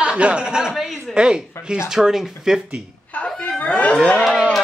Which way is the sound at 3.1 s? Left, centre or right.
Left.